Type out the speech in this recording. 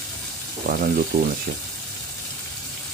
Parang luto na siya.